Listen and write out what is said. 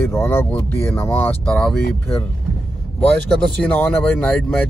रौनक होती है, नमाज तरावी, फिर बॉयज़ का तो सीन ऑन है भाई, नाइट मैच।